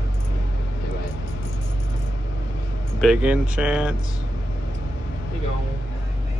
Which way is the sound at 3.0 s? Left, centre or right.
Centre.